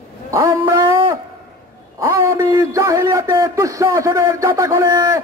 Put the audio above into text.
আমরা আওয়ামী জাহেলিয়াতে দুঃশাসনের জাতাকলে।